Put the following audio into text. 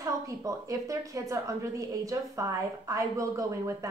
Tell people if their kids are under the age of 5, I will go in with them.